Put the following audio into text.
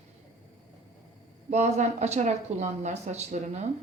Bazen açarak kullandılar saçlarını.